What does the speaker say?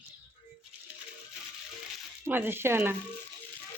माझं शोना.